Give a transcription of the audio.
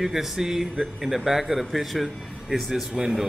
You can see in the back of the picture is this window.